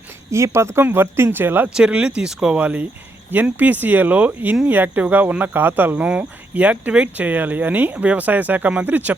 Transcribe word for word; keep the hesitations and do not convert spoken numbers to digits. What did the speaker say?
ఈ పథకం వర్తించేలా చర్యలు తీసుకోవాలి. ఎన్పిసిఐలో ఇన్ యాక్టివ్గా ఉన్న ఖాతాలను యాక్టివేట్ చేయాలి అని వ్యవసాయ శాఖ మంత్రి.